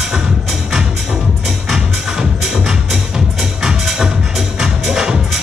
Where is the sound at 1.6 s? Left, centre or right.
Centre.